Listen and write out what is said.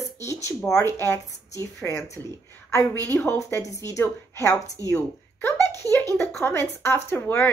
Each body acts differently. I really hope that this video helped you. Come back here in the comments afterwards.